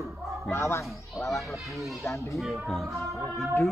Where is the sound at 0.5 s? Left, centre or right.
Left.